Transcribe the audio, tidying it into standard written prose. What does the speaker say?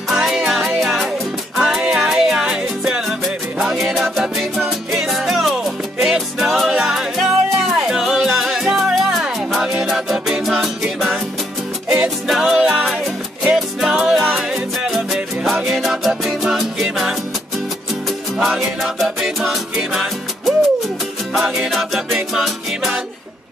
I, tell her, baby, hugging up the big monkey man. It's no lie, no lie, no lie, no lie. Hugging up the big monkey man. It's no lie, it's no lie. Tell her, baby, hugging up the big monkey man. Hugging up the big monkey man. Woo! Hugging up the big monkey man.